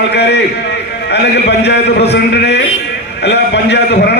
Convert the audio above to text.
ആൾക്കാരെയും അല്ലെങ്കിൽ പഞ്ചായത്ത് പ്രസിഡന്റിനെയും അല്ല പഞ്ചായത്ത് ഭരണ.